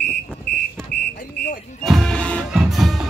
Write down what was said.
I didn't know I didn't.